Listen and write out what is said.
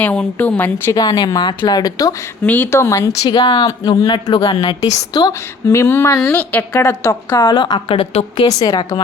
ఉంటూ మంచిగానే మాట్లాడుతూ మీతో మంచిగా ఉన్నట్లుగా నటిస్తూ మిమ్మల్ని ఎక్కడ తొక్కాలో అక్కడ తొక్కేసే రకం.